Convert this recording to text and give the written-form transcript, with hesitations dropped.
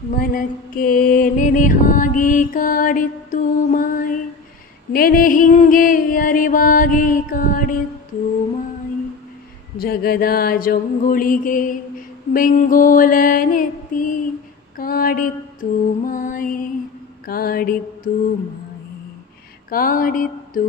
ಮನಕ್ಕೆ ನೆನೆ ಹಾಗೆ ಕಾಡಿತ್ತು ಮಾಯೆ, ನೆನೆ ಹಿಂಗೆ ಅರಿವಾಗಿ ಕಾಡಿತ್ತು ಮಾಯೆ. ಜಗದ ಜಂಗುಳಿಗೆ ಬೆಂಗೋಲ ನೆತ್ತಿ ಕಾಡಿತ್ತು ಮಾಯೆ, ಕಾಡಿತ್ತು ಮಾಯೆ, ಕಾಡಿತ್ತು.